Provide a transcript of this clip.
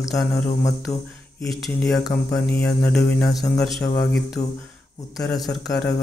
ಸುಲ್ತಾನರು ಮತ್ತು East India ಕಂಪನಿಯ ನಡುವಿನ ಸಂಘರ್ಷವಾಗಿತ್ತು. ಉತ್ತರ ಸರ್ಕಾರಗಳು.